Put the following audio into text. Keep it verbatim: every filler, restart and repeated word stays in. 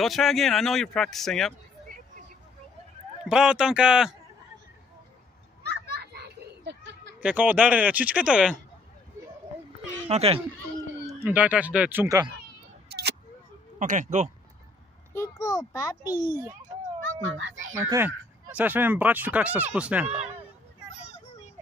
Go try again. I know you're practicing, yep. Браво, Тонка! Какво удари ръчичката, бе? Окей. Дай тати да е цунка. Окей, go. Go, puppy. Окей. Сега ще видим братчето как се спусне.